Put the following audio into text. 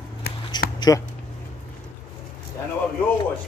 Чо. Jonivor yo'q.